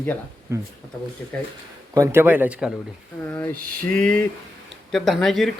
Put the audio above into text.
गेला. आता बहुतेक काय. कोणत्या बैलाची कालवडी? शी त्या धनागिरी.